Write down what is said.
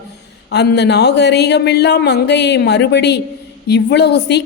அந்த நாகரிகமில்லா மங்கையை மறுபடி இவ்வளவு.